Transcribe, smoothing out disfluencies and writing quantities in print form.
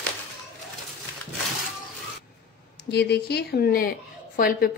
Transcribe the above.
ये देखिए, हमने फॉइल पेपर।